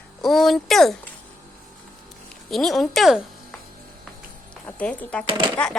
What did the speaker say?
Unta. Ini unta. Okey, kita akan letak.